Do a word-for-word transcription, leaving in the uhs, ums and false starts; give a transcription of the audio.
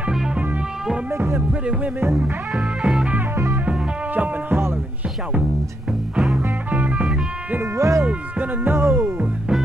Gonna make them pretty women jump and holler and shout. Then the world's gonna know.